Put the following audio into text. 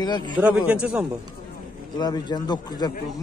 Дробилка necha so'm bu? Дробилка ni 9 deb turibmiz.